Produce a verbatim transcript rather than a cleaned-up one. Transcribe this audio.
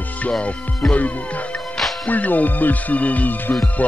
South flavor. We gon' mix it in this big pot.